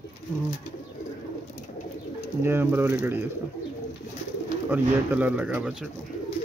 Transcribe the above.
ये नंबर वाली कड़ी है इसका, और ये कलर लगा बच्चे को।